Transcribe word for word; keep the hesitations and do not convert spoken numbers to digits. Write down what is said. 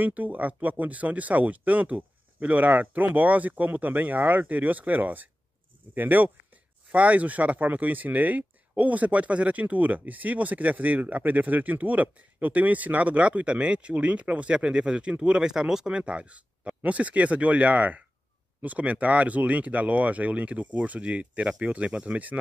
A tua condição de saúde, tanto melhorar trombose como também a arteriosclerose. Entendeu? Faz o chá da forma que eu ensinei, ou você pode fazer a tintura. E se você quiser fazer, aprender a fazer tintura, eu tenho ensinado gratuitamente. O link para você aprender a fazer tintura vai estar nos comentários. Tá? Não se esqueça de olhar nos comentários o link da loja e o link do curso de terapeutas em plantas medicinais.